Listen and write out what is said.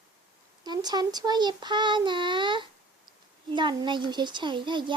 งั้นฉันช่วยเย็บผ้านะ หล่อนน่ะอยู่เฉยๆเถอะ